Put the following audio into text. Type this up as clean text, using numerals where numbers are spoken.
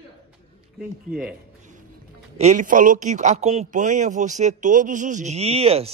Quem que é? Ele falou que acompanha você todos os dias.